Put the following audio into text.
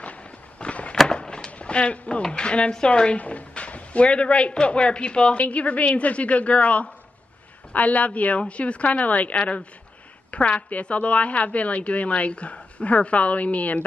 And I'm sorry. Wear the right footwear, people. Thank you for being such a good girl. I love you. She was kind of like out of practice, although I have been like doing like her following me and